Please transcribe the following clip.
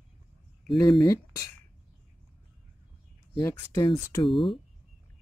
Limit x tends to.